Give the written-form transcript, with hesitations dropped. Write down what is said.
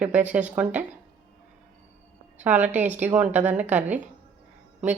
Prepare చేసుకుంటే చాలా టేస్టీగా ఉంటుందండి కర్రీ. మీకు.